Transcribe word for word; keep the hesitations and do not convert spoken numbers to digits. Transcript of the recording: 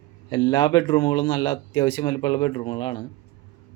എല്ലാ ബെഡ്റൂമുകളും നല്ല അത്യാവശ്യം വലിപ്പമുള്ള ബെഡ്റൂമുകളാണ്.